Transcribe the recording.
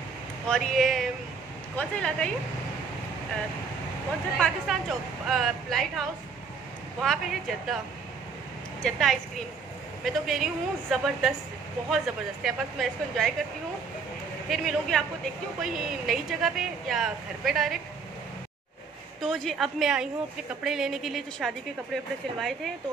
और ये कौन सा इलाका है, ये कौन सा, पाकिस्तान चौक, लाइट हाउस, वहाँ पे है Jeddah, Jeddah ice cream. मैं तो कह रही हूँ ज़बरदस्त, बहुत ज़बरदस्त है। बस मैं इसको एंजॉय करती हूँ, फिर मिलूँगी आपको, देखती हूँ कोई नई जगह पे या घर पे डायरेक्ट। तो जी अब मैं आई हूँ अपने कपड़े लेने के लिए, जो शादी के कपड़े वपड़े सिलवाए थे। तो।